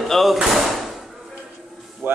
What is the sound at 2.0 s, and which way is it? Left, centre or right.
Speech, right.